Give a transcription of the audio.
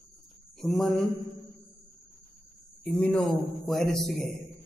Human immuno ವೈರಸ್ಗೆ.